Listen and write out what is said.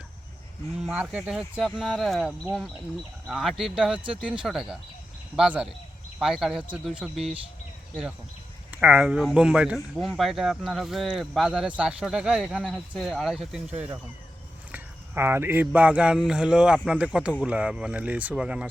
মার্কেটে হচ্ছে আপনার বোম আটিরটা হচ্ছে 300 টাকা বাজারে, পাইকারি হচ্ছে 220 এরকম। আর বোম্বাইটা? বোম্বাইটা আপনার হবে বাজারে 400 টাকা, এখানে হচ্ছে 250-300 এরকম। আর এই বাগান হলো আপনাদের কতগুলা মানে লিচু বাগান?